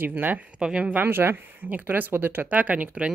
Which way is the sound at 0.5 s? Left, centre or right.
Right.